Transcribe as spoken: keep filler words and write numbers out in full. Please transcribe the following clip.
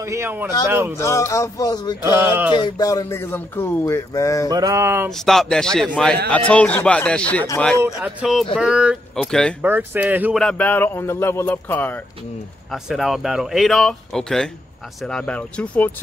He don't want to battle though. I, I fucks with Cal. Uh, I can't battle niggas I'm cool with, man. But um, stop that like shit, Mike. I, said, I told you about that shit, Mike. I told, I told Bird. Okay. Bird said, who would I battle on the Level Up card? Mm. I said I would battle Adolf. Okay. I said I battle two four two.